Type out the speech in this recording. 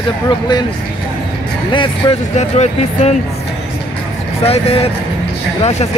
The Brooklyn Nets versus Detroit Pistons. Excited. Gracias.